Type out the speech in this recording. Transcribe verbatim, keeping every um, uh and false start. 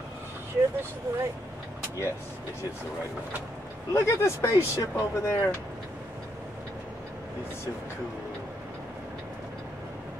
Sure this is the right? Yes, this is the right one. Look at the spaceship over there. It's so cool.